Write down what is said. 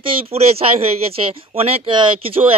পুড়ে ছাই হয়ে গেছে অনেক কিছু।